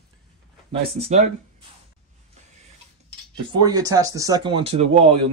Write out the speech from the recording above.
Nice and snug. Before you attach the second one to the wall, you'll